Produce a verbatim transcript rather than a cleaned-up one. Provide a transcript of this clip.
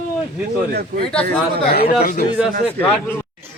ভিতরে। এটা সুইচ আছে।